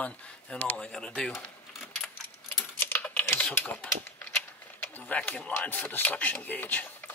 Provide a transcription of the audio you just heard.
And all I gotta do is hook up the vacuum line for the suction gauge.